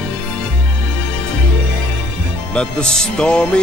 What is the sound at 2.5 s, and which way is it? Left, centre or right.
Music, centre.